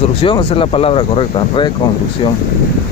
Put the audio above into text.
Reconstrucción, esa es la palabra correcta, reconstrucción.